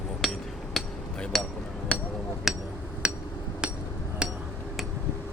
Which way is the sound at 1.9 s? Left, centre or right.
Centre.